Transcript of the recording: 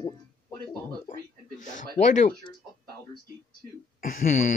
What if Fallout 3 had been done by the Why do publishers of Baldur's Gate 2?